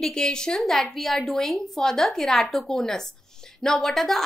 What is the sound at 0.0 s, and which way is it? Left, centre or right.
A woman's voice, centre.